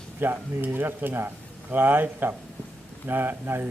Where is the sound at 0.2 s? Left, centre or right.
Right.